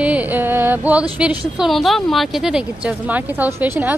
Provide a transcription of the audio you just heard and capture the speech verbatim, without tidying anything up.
E, bu alışverişin sonunda markete de gideceğiz. Market alışverişini en